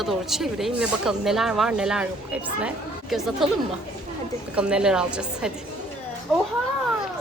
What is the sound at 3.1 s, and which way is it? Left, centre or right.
Speech, centre.